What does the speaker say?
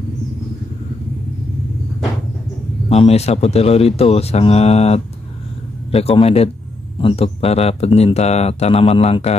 Mame Sapote Lorito sangat recommended untuk para pencinta tanaman langka.